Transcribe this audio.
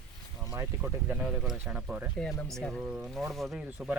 ಮಾಹಿತಿ ಕೊಟ್ಟಿದ್ದಕ್ಕೆ ಧನ್ಯವಾದಗಳು ಶರಣಪ್ಪ ಅವರೇ. ನಮಸ್ಕಾರ. ನೀವು ನೋಡ್ಬೋದು, ಇದು.